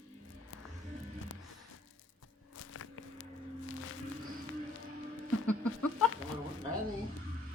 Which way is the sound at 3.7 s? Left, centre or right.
Left.